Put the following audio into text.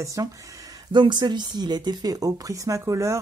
Donc celui-ci, il a été fait au Prismacolor.